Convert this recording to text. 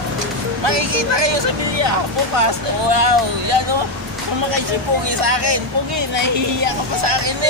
Makikita kayo sa Bilya bukas. Wow, yan o. Sumakay si Pugi sa akin. Pugi, nahihiya ka pa sa akin eh.